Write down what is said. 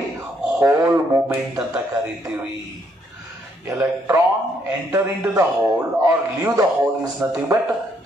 Hole movement ಅಂತ ಕರಿತೀವಿ. Electron enter into the hole or leave the hole is nothing but.